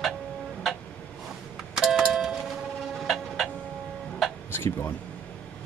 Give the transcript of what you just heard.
Let's keep going.